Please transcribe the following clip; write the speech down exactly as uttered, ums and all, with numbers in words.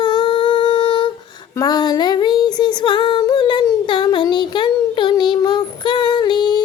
మాల వేసి స్వాములంతా మణికంఠుని మొక్కాలి.